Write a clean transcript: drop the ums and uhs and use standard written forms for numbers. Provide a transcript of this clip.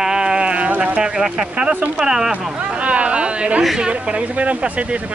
Las cascadas son para abajo. Ah, vale. Pero si quieres, por aquí se puede dar un pasete y se puede.